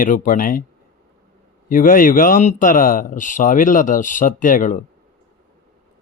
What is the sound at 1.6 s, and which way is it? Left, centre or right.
A man's voice, left.